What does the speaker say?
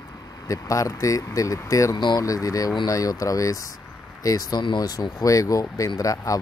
De parte del Eterno, les diré una y otra vez, esto no es un juego, vendrá a